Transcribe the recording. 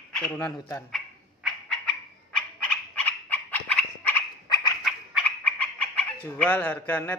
Turunan hutan. Jual harga net.